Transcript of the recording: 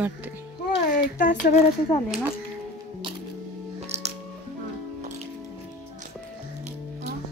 वाटते. होय, एक तासाभरातच आले ना.